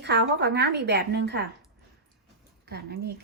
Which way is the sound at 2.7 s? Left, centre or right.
Right.